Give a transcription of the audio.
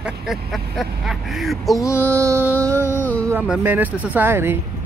Ooh, I'm a menace to society.